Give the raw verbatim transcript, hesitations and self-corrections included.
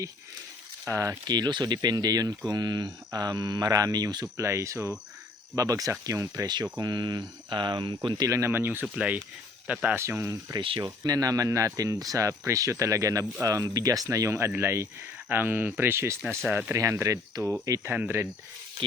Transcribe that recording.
uh, kilo. So depende yun kung um, marami yung supply. So babagsak yung presyo. Kung um, kunti lang naman yung supply, tataas yung presyo. Tingnan naman natin sa presyo talaga na um, bigas na yung adlay. Ang presyo is nasa three hundred to eight hundred.